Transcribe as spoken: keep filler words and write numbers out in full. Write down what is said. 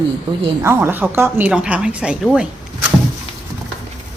ตู้เย็นอ๋อแล้วเขาก็มีรองเท้าให้ใส่ด้วย